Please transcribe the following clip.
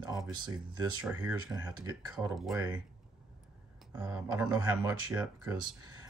Obviously this right here is going to have to get cut away. I don't know how much yet because